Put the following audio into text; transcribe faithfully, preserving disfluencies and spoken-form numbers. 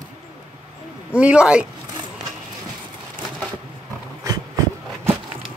Me like.